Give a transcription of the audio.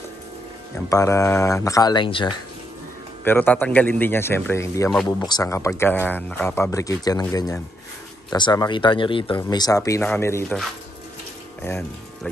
Yan, para naka-align siya. Pero tatanggalin din yan syempre. Hindi yan mabubuksan kapag ka nakapabricate yan ng ganyan. Tapos makita nyo rito, may sapi na kami rito. Ayan.